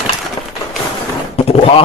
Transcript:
Wow.